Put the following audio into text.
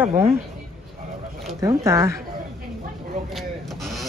Tá bom. Então tá.